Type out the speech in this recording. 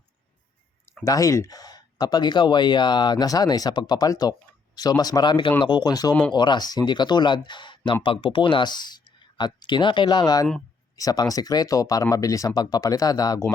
Dahil kapag ikaw ay nasanay sa pagpapaltok, so mas marami kang nakukonsumong oras, hindi katulad ng pagpupunas. At kinakailangan, isa pang sikreto para mabilis ang pagpapalitada,